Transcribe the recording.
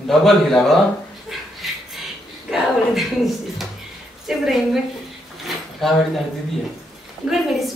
Double हिलावा। का बोले? चुप रही मैं। का बड़ी तार दीदी है? गोल बड़ी।